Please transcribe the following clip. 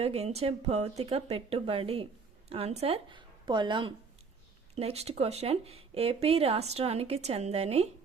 ఉపయోగించే భౌతిక పెట్టుబడి? ఆన్సర్ పొలం. Next question, AP రాష్ట్రానికి చెందని